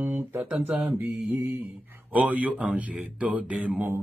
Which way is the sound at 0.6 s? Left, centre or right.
Right.